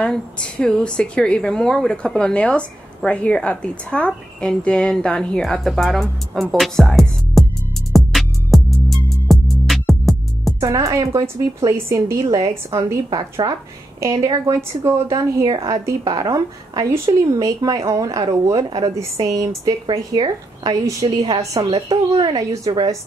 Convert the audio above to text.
To secure even more with a couple of nails right here at the top and then down here at the bottom on both sides. So now I am going to be placing the legs on the backdrop, and they are going to go down here at the bottom. I usually make my own out of wood, out of the same stick right here. I usually have some left over and I use the rest.